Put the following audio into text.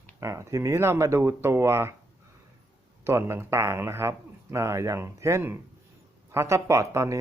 ทีนี้เรามาดูตัว ส่วนต่างๆนะครับอย่างเช่น hotspot ตอนนี้